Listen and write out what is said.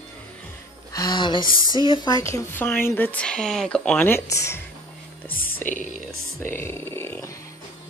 Let's see if I can find the tag on it. Let's see.